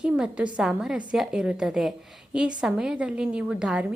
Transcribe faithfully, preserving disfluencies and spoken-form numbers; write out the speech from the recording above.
ಮತ್ತು ಸಾಮರಸ್ಯ ಇರುತ್ತದೆ. ಈ ಸಮಯದಲ್ಲಿ ನೀವು ಧಾರ್ಮಿಕ.